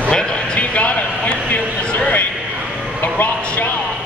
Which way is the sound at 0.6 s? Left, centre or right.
Left.